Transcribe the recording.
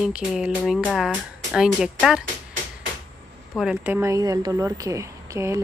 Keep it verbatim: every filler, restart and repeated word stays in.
Que lo venga a inyectar por el tema ahí del dolor que, que él.